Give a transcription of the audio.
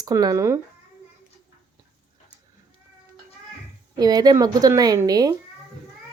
వేసుకున్నాను. ఇవైతే మగ్గుతున్నాయండి.